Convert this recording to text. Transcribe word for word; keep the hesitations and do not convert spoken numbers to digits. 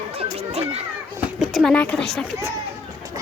Bittim ben. Bittim ben arkadaşlar, bittim.